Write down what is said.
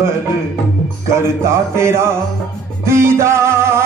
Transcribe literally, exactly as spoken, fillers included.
करता तेरा दीदार।